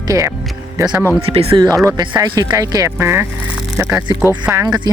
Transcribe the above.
แกบ เดี๋ยวสมองสิไปซื้อเอารถไปใส่ขี้ไก่แกบมา แล้วก็สิกบฟางก็สิ